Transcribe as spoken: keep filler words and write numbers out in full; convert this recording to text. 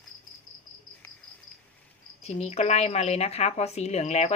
ทีนี้ก็ไล่มาเลยนะคะ พอสีเหลืองแล้วก็